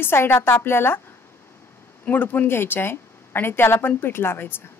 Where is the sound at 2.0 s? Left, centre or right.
Left.